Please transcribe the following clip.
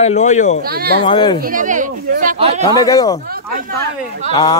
El hoyo. Vamos a ver. ¿Dónde quedó? Ahí está. Ah.